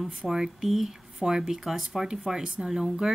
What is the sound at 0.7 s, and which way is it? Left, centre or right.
Speech, centre.